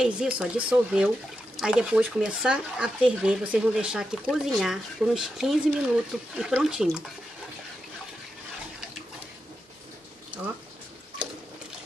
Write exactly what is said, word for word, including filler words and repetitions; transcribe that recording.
Fez isso, ó, dissolveu. Aí depois começar a ferver, vocês vão deixar aqui cozinhar por uns quinze minutos e prontinho. Ó.